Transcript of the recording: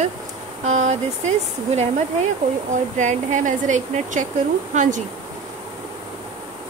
This is Gul Ahmed है या कोई और ब्रांड है, मैं ज़रा एक मिनट चेक करूँ। हाँ जी।